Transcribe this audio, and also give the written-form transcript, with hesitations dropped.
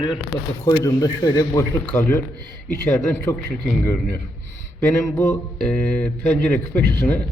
Bakın koyduğumda şöyle boşluk kalıyor. İçeriden çok çirkin görünüyor. Benim bu pencere küpeşesini.